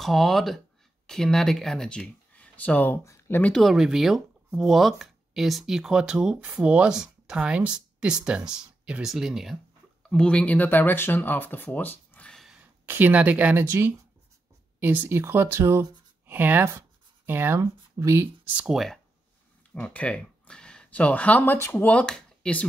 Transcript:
called kinetic energy. So let me do a review. Work is equal to force times distance, if it's linear, moving in the direction of the force. Kinetic energy is equal to half mv squared. Okay, so how much work is